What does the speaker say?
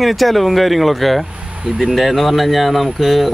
ഇങ്ങനെ ചെലവും കാര്യങ്ങളൊക്കെ ഇതിന്റെ എന്ന് പറഞ്ഞു കഴിഞ്ഞാൽ നമുക്ക്.